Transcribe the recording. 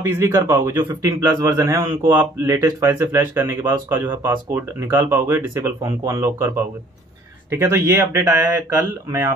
Easily कर पाओगे। जो 15 प्लस वर्जन है उनको आप लेटेस्ट फाइल से फ्लैश करने के बाद उसका जो है पासकोड निकाल पाओगे, डिसेबल फोन को अनलॉक कर पाओगे, ठीक है। तो ये अपडेट आया है कल, मैं यहाँ।